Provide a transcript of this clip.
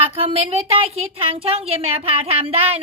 คอมเมนต์ไว้ใต้คลิปทางช่องเยแมวพาทำได้